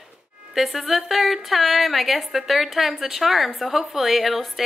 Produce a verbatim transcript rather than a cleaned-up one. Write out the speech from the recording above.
This is the third time. I guess the third time's a charm, so hopefully it'll stay.